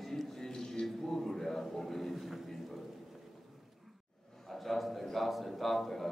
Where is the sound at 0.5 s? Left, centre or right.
Left.